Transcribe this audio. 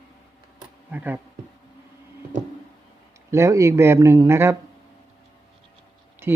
นะครับ แล้วอีกแบบหนึ่งนะครับ